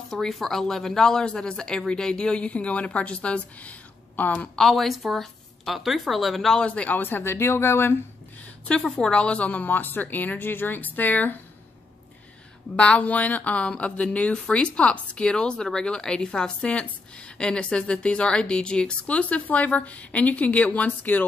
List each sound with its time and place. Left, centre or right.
0.1 s speech: centre; by 4.5 s left
4.6 s a woman's voice: centre
6.6 s speech: left
7.0 s speech: left
8.8 s speech: centre; by 11.3 s left
12.7 s speech: left